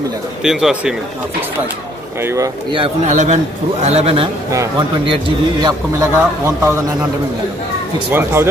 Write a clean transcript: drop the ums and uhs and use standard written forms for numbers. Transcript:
मिलेगा। 380 में। हाँ, फिक्स प्राइस। अयवा। ये आईफोन 11 Pro 11 है, 128 GB, ये आपको मिलेगा 1900 में मिलेगा, फिक्स।